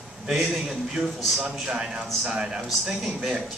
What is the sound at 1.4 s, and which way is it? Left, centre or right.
A man's voice, centre.